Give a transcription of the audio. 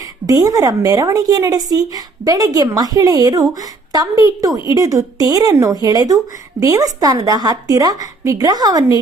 ದೇವರ ಮೆರವಣಿಗೆ ನಡೆಸಿ ಬೆಳಗ್ಗೆ ಮಹಿಳೆಯರು ತಂಬಿಟ್ಟು ಹಿಡಿದು ತೇರನ್ನು ಎಳೆದು ದೇವಸ್ಥಾನದ ಹತ್ತಿರ ವಿಗ್ರಹವನ್ನು.